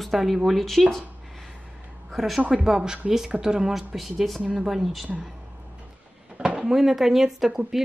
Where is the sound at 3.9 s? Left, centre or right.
Centre.